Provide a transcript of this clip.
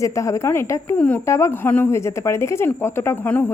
যেতে হবে, কারণ এটা একটু মোটা বা ঘন হয়ে যেতে পারে। দেখেছেন কতটা ঘন।